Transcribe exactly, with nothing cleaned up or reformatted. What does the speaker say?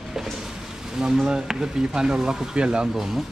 നമ്മൾ ഇത് പീഫാന്റെ ഉള്ള കുപ്പിയല്ലാന്ന് തോന്നുന്നു.